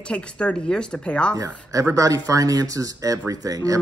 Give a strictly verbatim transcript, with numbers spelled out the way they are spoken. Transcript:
It takes thirty years to pay off. Yeah, everybody finances everything.